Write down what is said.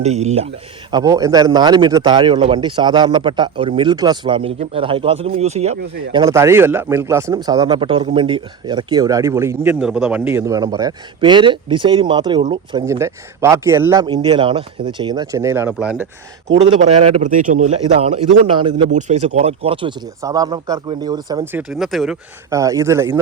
ഇല്ല. അപ്പോൾ എന്തായാലും 4 മീറ്റർ താഴെയുള്ള വണ്ടി സാധാരണപ്പെട്ട ഒരു മിഡിൽ ക്ലാസ് ഫാമിലിക്കും ഹൈ ക്ലാസ്സിനും യൂസ് ചെയ്യാം. ഞങ്ങൾ തഴയുമല്ല, മിഡിൽ ക്ലാസ്സിനും സാധാരണപ്പെട്ടവർക്കും വേണ്ടി ഇറക്കിയ ഒരു അടിപൊളി ഇന്ത്യൻ നിർമ്മിത വണ്ടി എന്ന് വേണം പറയാൻ. പേര് ഡിസൈനിങ് മാത്രമേ ഉള്ളൂ ഫ്രഞ്ചിന്റെ, ബാക്കിയെല്ലാം ഇന്ത്യയിലാണ് ഇത് ചെയ്യുന്നത്. ചെന്നൈയിലാണ് പ്ലാന്റ്. കൂടുതൽ പറയാനായിട്ട് പ്രത്യേകിച്ചൊന്നുമില്ല. ഇതുകൊണ്ടാണ് ഇതിന്റെ ബൂട്ട് സ്പേസ് കുറച്ച് വെച്ചിരിക്കുന്നത്. സാധാരണക്കാർക്ക് വേണ്ടി ഒരു 7 സീറ്റർ ഇന്നത്തെ ഒരു ഇതിൽ.